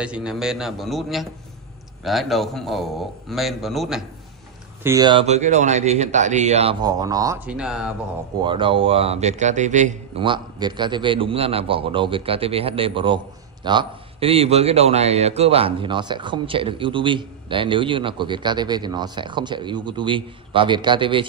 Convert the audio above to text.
Đây chính là main Bluetooth nhé. Đấy, đầu không ổ main Bluetooth này. Thì với cái đầu này thì hiện tại thì vỏ nó chính là vỏ của đầu Việt KTV đúng không ạ? Việt KTV đúng ra là vỏ của đầu Việt KTV HD Pro. Đó. Thế thì với cái đầu này cơ bản thì nó sẽ không chạy được YouTube. Đấy, nếu như là của Việt KTV thì nó sẽ không chạy được YouTube và Việt KTV.